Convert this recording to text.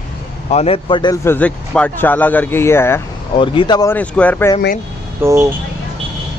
Anit Patel physics पाठशाला करके ये है और गीता भवन स्क्वायर पे है मेन। तो।